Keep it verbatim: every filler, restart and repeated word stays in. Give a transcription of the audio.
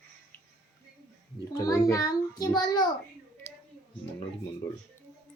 তোমার জিপটা দেখবে? নাম কি বলো? মনোজ মণ্ডল।